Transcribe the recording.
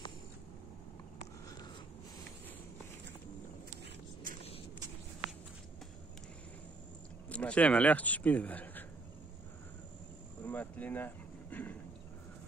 Hurmatli Yaxshi tushmaydi baribir. Hurmatli.